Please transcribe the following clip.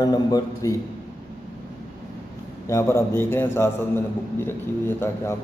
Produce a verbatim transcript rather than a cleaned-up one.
Number three. यहाँ पर आप देख रहे हैं, साथ साथ मैंने बुक भी रखी हुई है ताकि आप।